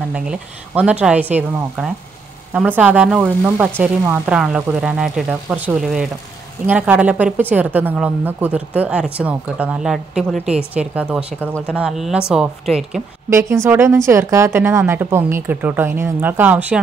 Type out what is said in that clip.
ഉണ്ടെങ്കിൽ ഒന്ന് ട്രൈ ചെയ്ത് നോക്കണേ. നമ്മൾ സാധാരണ ഉഴുന്നും പച്ചരി മാത്രമാണല്ലോ കുതിരാനായിട്ടിടുക, കുറച്ച് ഉലുവയിടും. ഇങ്ങനെ കടലപ്പരിപ്പ് ചേർത്ത് നിങ്ങളൊന്ന് കുതിർത്ത് അരച്ച് നോക്കുക കേട്ടോ. നല്ല അടിപൊളി ടേസ്റ്റ് ആയിരിക്കും ആ ദോശയ്ക്ക്. അതുപോലെ തന്നെ നല്ല സോഫ്റ്റും ആയിരിക്കും. ബേക്കിംഗ് സോഡയൊന്നും ചേർക്കാതെ തന്നെ നന്നായിട്ട് പൊങ്ങി കിട്ടും കേട്ടോ. ഇനി നിങ്ങൾക്ക് ആവശ്യമാണ്.